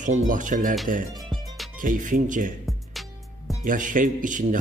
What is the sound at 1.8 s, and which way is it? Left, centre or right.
Speech, right.